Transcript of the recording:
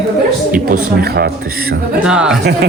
І посміхатися. Да.